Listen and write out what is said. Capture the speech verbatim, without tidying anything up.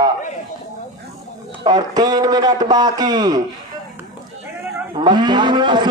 और तीन मिनट बाकी।